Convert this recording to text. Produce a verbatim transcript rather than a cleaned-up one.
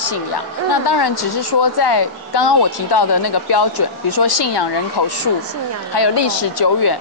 信仰。那当然只是说在刚刚我提到的那个标准，比如说信仰人口数，信仰，还有历史久远。